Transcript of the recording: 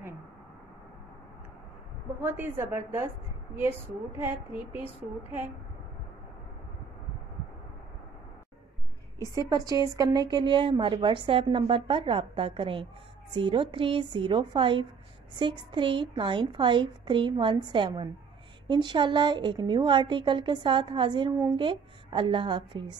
है। बहुत ही ज़बरदस्त ये सूट है, 3 पीस सूट है। इसे परचेज़ करने के लिए हमारे व्हाट्सएप नंबर पर राब्ता करें 03056395317। इंशाल्लाह एक न्यू आर्टिकल के साथ हाजिर होंगे। अल्लाह हाफिज़।